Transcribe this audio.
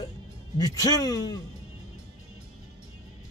Bütün.